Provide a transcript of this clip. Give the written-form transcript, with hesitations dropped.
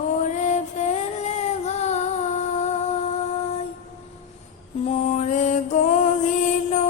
করে ফেলে ঘাই মোরে গহীন।